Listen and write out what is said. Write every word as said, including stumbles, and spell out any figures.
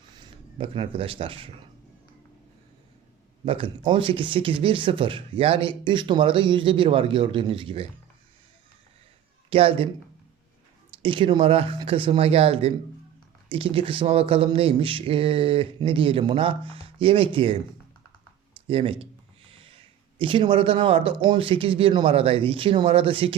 Bakın arkadaşlar. Bakın on sekiz sekiz bir sıfır. Yani üç numarada yüzde bir var gördüğünüz gibi. Geldim. iki numara kısıma geldim. İkinci kısma bakalım neymiş? Ee, ne diyelim buna? Yemek diyelim. Yemek. iki numarada ne vardı? on sekiz bir numaradaydı. iki numarada sekiz.